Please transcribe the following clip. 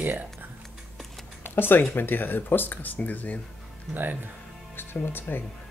Ja. Hast du eigentlich meinen DHL-Postkasten gesehen? Nein. Muss ich dir mal zeigen.